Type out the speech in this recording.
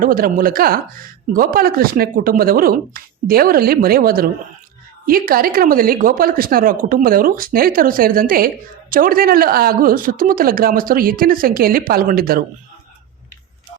ಮಾಡುವುದರ ಮೂಲಕ ಗೋಪಾಲಕೃಷ್ಣ ಕುಟುಂಬದವರು ದೇವರಲ್ಲಿ ಮೊರೆ ಹೋದರು. ಈ ಕಾರ್ಯಕ್ರಮದಲ್ಲಿ ಗೋಪಾಲಕೃಷ್ಣರವರ ಕುಟುಂಬದವರು, ಸ್ನೇಹಿತರು ಸೇರಿದಂತೆ ಚೌಡದೇನಹಳ್ಳಿ ಹಾಗೂ ಸುತ್ತಮುತ್ತಲ ಗ್ರಾಮಸ್ಥರು ಹೆಚ್ಚಿನ ಸಂಖ್ಯೆಯಲ್ಲಿ ಪಾಲ್ಗೊಂಡಿದ್ದರು.